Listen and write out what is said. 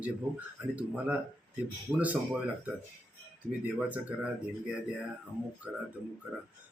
म्हणजे भोग, आणि तुम्हाला ते भोगूनच संपवावे लागतात. तुम्ही देवाचं करा, देणग्या द्या, अमुक करा, तमुक करा.